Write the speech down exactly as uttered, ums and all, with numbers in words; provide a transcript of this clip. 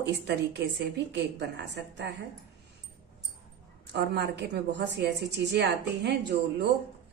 इस तरीके से भी केक बना सकता है। और मार्केट में बहुत सी ऐसी चीजें आती हैं जो लोग।